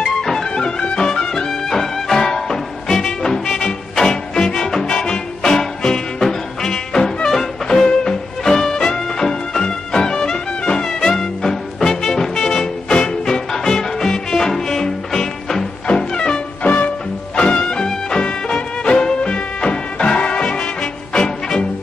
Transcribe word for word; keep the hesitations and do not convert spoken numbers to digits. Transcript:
(no speech)